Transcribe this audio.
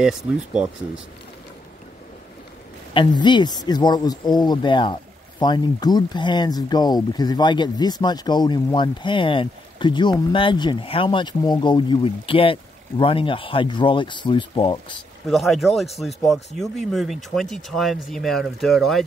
Sluice boxes. And this is what it was all about, finding good pans of gold, because if I get this much gold in one pan, could you imagine how much more gold you would get running a hydraulic sluice box? With a hydraulic sluice box, you'll be moving 20 times the amount of dirt I